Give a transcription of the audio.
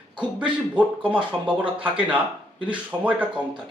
খুব বেশি ভোট কমার সম্ভাবনা থাকে না যদি সময়টা কম থাকে।